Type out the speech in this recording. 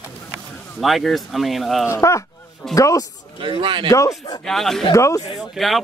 Likers, I mean, Ghosts. Ghosts. Ghosts.